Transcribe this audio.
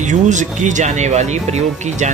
Use की जाने वाली, प्रयोग की जाने।